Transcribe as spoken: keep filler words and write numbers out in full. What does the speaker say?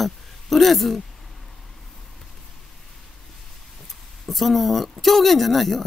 とりあえず、その、狂言じゃないよ。